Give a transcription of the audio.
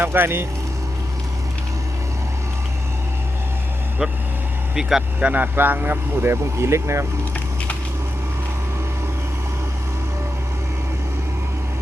ครับใกล้นี้ รถ พิกัดขนาดกลางนะครับผู้แต่พุ่งกี่เล็กนะครับ